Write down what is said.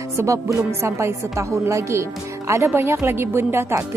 Sebab belum sampai setahun lagi. Ada banyak lagi benda tak.